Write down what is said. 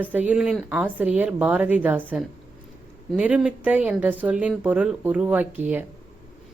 செய்யுளின் ஆசிரியர் பாரதிதாசன். நிருமித்த என்ற சொல்லின் பொருள் உருவாக்கிய.